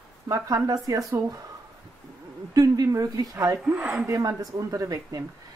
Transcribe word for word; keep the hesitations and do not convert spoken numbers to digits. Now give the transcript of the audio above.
Man kann das ja so dünn wie möglich halten, indem man das untere wegnimmt.